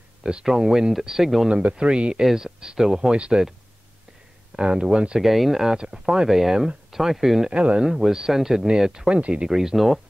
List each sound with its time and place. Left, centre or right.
0.2 s speech: centre
1.5 s speech: right
2.2 s speech: centre
4.6 s speech: right
5.2 s speech: centre
5.6 s speech: centre
7.5 s speech: right
7.8 s speech: centre
9.2 s speech: right
9.5 s speech: centre